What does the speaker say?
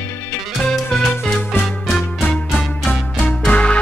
(no speech)